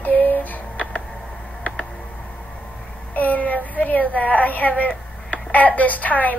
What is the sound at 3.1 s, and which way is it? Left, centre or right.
A woman's voice, left.